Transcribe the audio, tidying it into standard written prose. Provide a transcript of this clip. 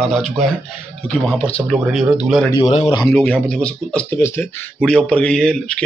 आ चुका है क्योंकि वहाँ पर सब लोग रेडी हो रहे हैं, दूल्हा रेडी हो रहा है और हम लोग यहाँ पर देखो सब कुछ अस्त व्यस्त है। गुड़िया ऊपर गई है, उसके।